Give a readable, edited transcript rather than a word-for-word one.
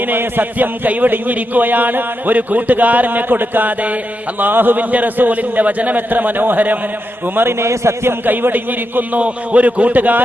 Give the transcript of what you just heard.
സത്യം കൈവടിഞ്ഞിരിക്കുകയാണ് ഒരു കൂട്ടുകാരനെ കൊടുക്കാതെ. അള്ളാഹുവിന്റെ റസൂലിന്റെ വചനം എത്ര മനോഹരം. ഉമറിനെ സത്യം കൈവടിഞ്ഞിരിക്കുന്നു, ഒരു കൂട്ടുകാരൻ.